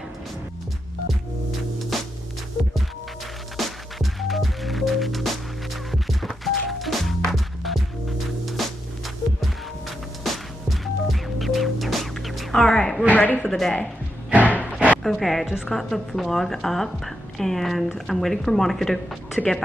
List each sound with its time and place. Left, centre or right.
1.9 s music: centre
3.5 s music: centre
6.4 s music: centre
12.6 s a sound: centre
13.1 s speech: left
13.5 s speech: centre
14.4 s a sound: left
15.0 s a woman's voice: centre
15.4 s a woman's voice: centre
15.7 s a woman's voice: centre